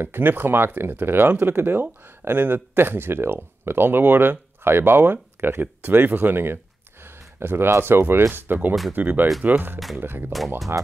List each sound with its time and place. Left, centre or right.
0.0 s speech: right